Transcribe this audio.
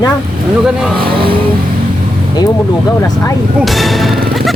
Na. Ano gani? Ay, imo mo lugaw, las-ay.